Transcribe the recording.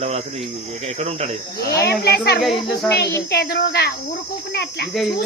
అసలు ఎక్కడ ఉంటాడు? ఏం లేదు సార్, ఊరుకునే ఇంటి ఎదురుగా ఊరుకునే అట్లా. ఇదే ఇల్లు.